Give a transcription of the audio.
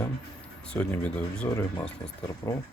Сьогодні в відеообзорі масло Star Pro.